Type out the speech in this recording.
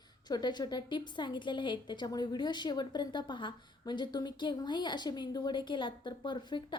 छोट्या छोट्या टिप्स सांगितलेल्या आहेत, त्याच्यामुळे व्हिडिओ शेवटपर्यंत पहा, म्हणजे तुम्ही केव्हाही असे मेंदूवडे केलात तर परफेक्ट.